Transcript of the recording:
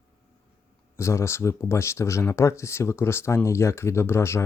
Зараз ви побачите вже на практиці використання, як відображає.